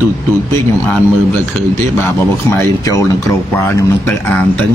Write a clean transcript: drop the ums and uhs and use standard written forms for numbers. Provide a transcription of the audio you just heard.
ទូចទូចពេកខ្ញុំអានមើលមិនឃើញទេបាទបើខ្មែរយើងចូលនឹង profile ខ្ញុំនឹងទៅអានទៅ។